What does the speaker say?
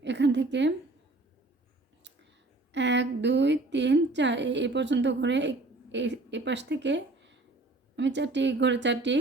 এখান থেকে 1 2 3 4 এই পর্যন্ত ঘরে এ পাশ থেকে আমি চারটি ঘরে চারটি।